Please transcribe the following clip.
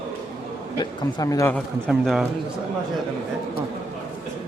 네, 감사합니다. 감사합니다. 사인하셔야 되는데.